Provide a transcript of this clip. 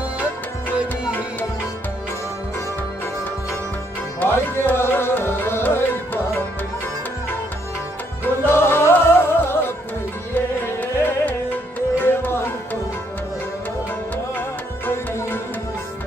Gulab.